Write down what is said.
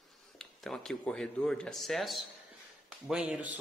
Então aqui o corredor de acesso, banheiro.